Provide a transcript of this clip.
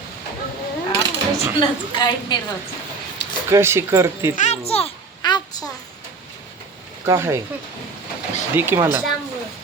ऑपरेशनच काय नाही होत. कशी करते तू? का आहे दे की मला. जांभूळ.